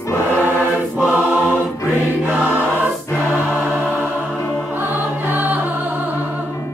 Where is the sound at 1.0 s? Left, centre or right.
Right.